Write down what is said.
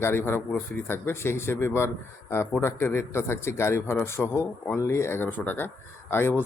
গাড়ি ভাড়া পুরো ফ্রি থাকবে। সেই হিসেবে এবার প্রোডাক্টের রেটটা থাকছে গাড়ি ভাড়া সহ অনলি 1100 টাকা। আগে।